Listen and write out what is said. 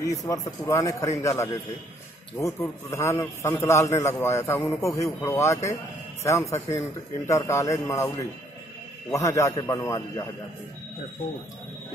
20 वर्ष पुराने खरिंजा लगे थे, भूतपूर्व प्रधान संतलाल ने लगवाया था, उनको भी उखड़वा के श्याम सखी इंटर कॉलेज मड़ौली वहां जाके बनवा लिया है जाके।